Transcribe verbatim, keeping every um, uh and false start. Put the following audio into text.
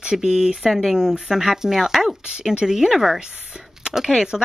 to be sending some happy mail out into the universe. Okay, so